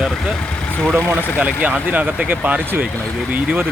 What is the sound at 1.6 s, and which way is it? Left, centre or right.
Speech, right.